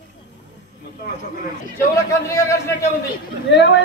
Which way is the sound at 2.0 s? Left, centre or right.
Centre.